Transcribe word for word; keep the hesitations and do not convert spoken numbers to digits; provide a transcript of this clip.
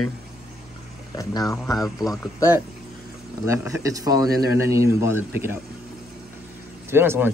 I now have blocked with that. I left, it's fallen in there and I didn't even bother to pick it up. To be honest, I want